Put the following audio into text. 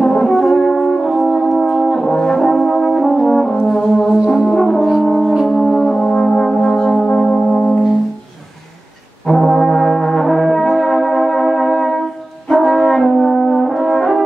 (no speech)